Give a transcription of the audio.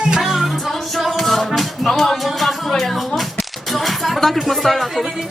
Ama bundan pro yanılmaz. Buradan kırpması daha rahat olur.